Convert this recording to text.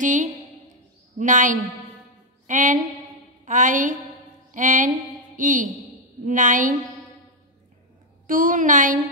9 NINE 9 29.